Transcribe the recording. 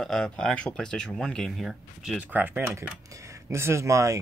Actual PlayStation 1 game here, which is Crash Bandicoot. This is my